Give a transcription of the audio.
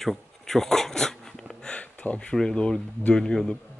Çok çok korktum. Tam şuraya doğru dönüyordum.